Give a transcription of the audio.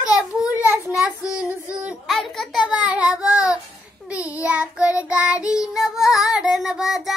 ভুলাস না, শুন শুন আর কত বাড়াবো, বিয়া করে গাড়ি নেবো, হরন বাজা।